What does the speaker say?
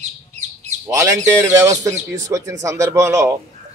Volunteer వ్యవస్థను తీసుకొచ్చిన సందర్భంలో.